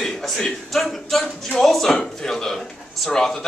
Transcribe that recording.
I see. Don't you also feel, though, Saratha,